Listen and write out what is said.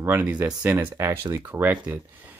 Running these that Sinn has actually corrected.